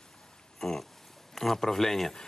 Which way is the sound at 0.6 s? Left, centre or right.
Centre.